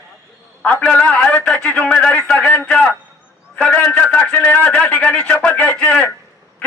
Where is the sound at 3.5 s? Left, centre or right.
Centre.